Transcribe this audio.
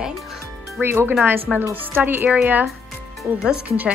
Reorganized my little study area. All this can change.